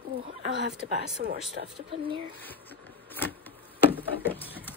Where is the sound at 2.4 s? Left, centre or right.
Centre.